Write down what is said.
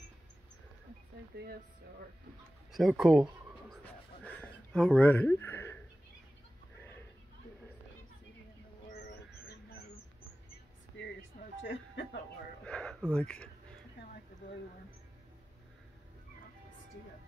Let's see this or So cool. All right. Biggest little city in the world, and no scariest motel in the world. I like. I kind of like the blue one. Awful stiff.